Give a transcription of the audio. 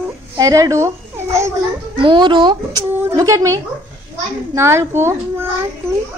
ಎರಡು, ಮೂರು. Look at me. ನಾಲ್ಕು.